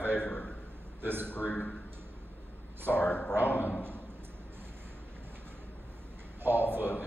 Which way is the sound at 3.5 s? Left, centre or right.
Left.